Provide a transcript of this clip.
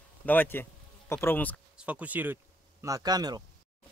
Давайте попробуем сфокусировать на камеру.